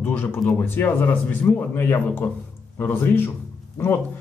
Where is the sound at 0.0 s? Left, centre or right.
Left.